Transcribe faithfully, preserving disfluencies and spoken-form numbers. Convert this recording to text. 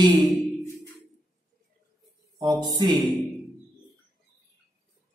Oxy.